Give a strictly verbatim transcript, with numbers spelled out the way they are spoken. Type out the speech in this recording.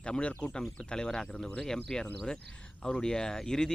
தமிழர் கூட்டமைப்பு தலைவராக இருந்தவர், எம்பியாக இருந்தவர். அவருடைய இறுதி.